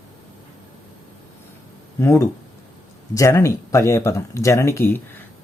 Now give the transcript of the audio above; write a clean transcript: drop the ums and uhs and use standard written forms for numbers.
3. జనని పర్యాయపదం. జననికి